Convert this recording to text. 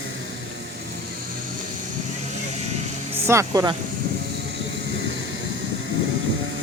Сакура.